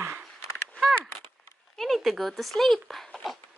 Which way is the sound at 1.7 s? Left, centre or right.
Centre.